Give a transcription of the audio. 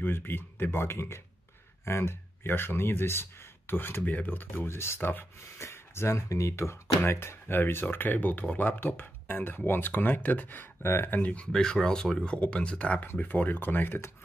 USB debugging, and we actually need this to be able to do this stuff. Then we need to connect with our cable to our laptop, and once connected, and you make sure also you open the tab before you connect it.